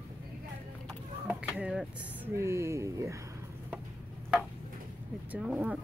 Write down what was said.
Okay, let's see. I don't want